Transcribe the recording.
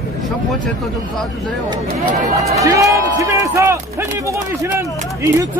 슈퍼챗도 좀 쏴주세요. 지금 집에서 편히 보고 계시는 이 유튜브.